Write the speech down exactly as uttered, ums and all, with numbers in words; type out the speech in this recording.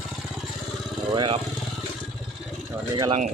ดูนะครับ ตอนนี้กำลัง